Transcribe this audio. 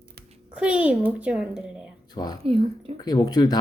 크림이 목줄 만들래요. 좋아. 크림이 목줄 다.